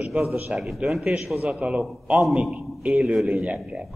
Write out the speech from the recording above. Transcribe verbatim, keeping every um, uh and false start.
Gazdasági döntéshozatalok, amik élőlényekkel.